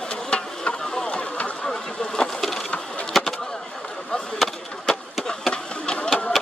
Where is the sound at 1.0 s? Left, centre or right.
Left.